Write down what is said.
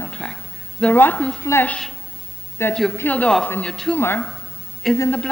Tract. The rotten flesh that you've killed off in your tumor is in the blood.